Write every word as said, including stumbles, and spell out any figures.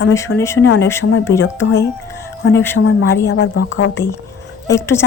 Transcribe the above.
আমি শুনে শুনে অনেক সময় বিরক্ত হয়ে অনেক সময় মারি, আবার বকাও দিই একটু।